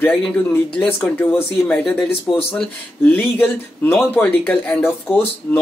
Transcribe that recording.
Dragged into needless controversy, a matter that is personal, legal, non-political and of course